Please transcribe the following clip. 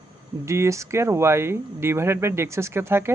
D square y divided by dx square থাকে।